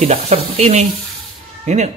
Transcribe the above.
Tidak kasar seperti ini. Ini.